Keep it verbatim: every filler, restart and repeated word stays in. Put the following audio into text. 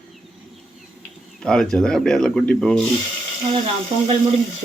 தாளிச்சதை அப்படியே அதில் கொட்டி போ. அவ்வளோதான், பொங்கல் முடிஞ்சிச்சு.